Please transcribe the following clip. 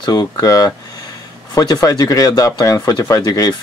Took 45-degree adapter and 45-degree